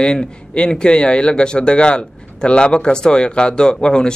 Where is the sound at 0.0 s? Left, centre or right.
Centre.